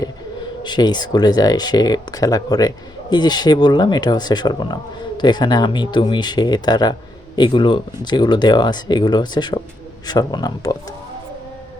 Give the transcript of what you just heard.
সে স্কুলে যায়, সে খেলা করে। এই যে সে বললাম, এটা হচ্ছে সর্বনাম। তো এখানে আমি, তুমি, সে, তারা, এগুলো যেগুলো দেওয়া আছে এগুলো হচ্ছে সব সর্বনাম পদ।